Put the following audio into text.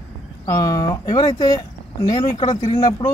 ఎవరైతే నేను ఇక్కడ తిరిగినప్పుడు.